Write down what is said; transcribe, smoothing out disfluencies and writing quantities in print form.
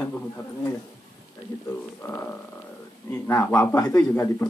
Pemutarannya ya kayak gitu. Nah, wabah itu juga.